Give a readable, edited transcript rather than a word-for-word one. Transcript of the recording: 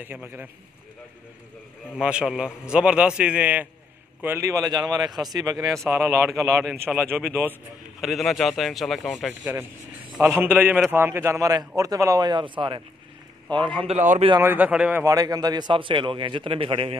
देखें बकरे माशाअल्लाह ज़बरदस्त चीज़ें हैं, क्वालिटी वाले जानवर हैं, खस्सी बकरे हैं, सारा लाट का लाट। इंशाल्लाह जो भी दोस्त ख़रीदना चाहता है इंशाल्लाह कांटेक्ट करें। अल्हम्दुलिल्लाह ये मेरे फार्म के जानवर हैं, औरतें वाला हुआ यार सारे। और अल्हम्दुलिल्लाह और भी जानवर इधर खड़े हुए हैं वाड़े के अंदर, ये सब सेल हो गए हैं जितने भी खड़े हुए हैं।